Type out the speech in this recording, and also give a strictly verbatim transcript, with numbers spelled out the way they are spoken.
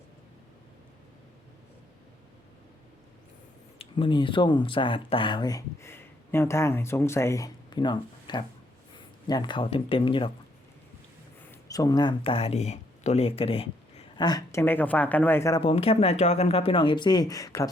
มื้อนี้ส่งสะอาดตาเว้ย แนวทางนี่สงสัยพี่น้องครับ ย่านเขาเต็มๆอยู่ดอก ทรงงามตาดี ตัวเลขก็ดี อ่ะจังได้ก็ฝากกันไว้ครับผมแคปหน้าจอกันครับพี่น้อง FC ครับ